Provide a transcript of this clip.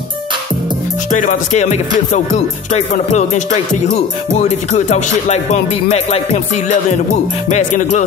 Straight about the scale, make it flip so good. Straight from the plug, then straight to your hood. Would if you could talk shit like Bun B Mac, like Pimp C leather in the wood. Mask in the gloves.